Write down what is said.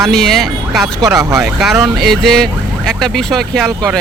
নিয়ে কাজ করা হয়। কারণ এই যে একটা বিষয় খেয়াল করেন।